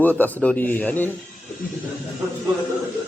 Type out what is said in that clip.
Tak sedar diri. Ha, ni.